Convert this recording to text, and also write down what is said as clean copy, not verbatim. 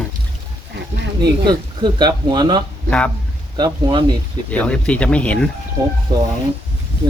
นี่คือกลับหัวเนาะ ครับ กลับหัวนี่สิ เดี๋ยว FC จะไม่เห็น 62